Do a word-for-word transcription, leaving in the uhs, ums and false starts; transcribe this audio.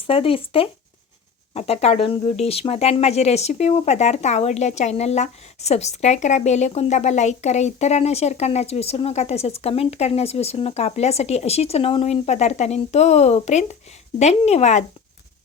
दिसते. आता काढून घेऊ डिशमध्ये. आणि माझी रेसिपी व पदार्थ आवडल्या चॅनलला सबस्क्राईब करा, बेल आयकॉन दाबा, लाईक करा, इतरांना शेअर करण्यास विसरू नका, तसेच कमेंट करण्यास विसरू नका. आपल्यासाठी अशीच नवनवीन पदार्थांनी तोपर्यंत धन्यवाद.